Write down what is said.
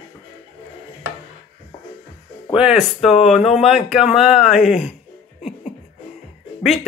Questo non manca mai. Bitte.